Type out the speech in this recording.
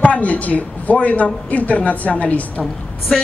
Пам'яті воїнам-інтернаціоналістам. Це